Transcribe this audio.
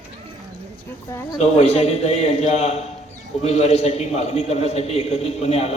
सौ वैशालीताई यांच्या उमेदवारीसाठी मागणी करण्यासाठी एकत्रितपणे आला.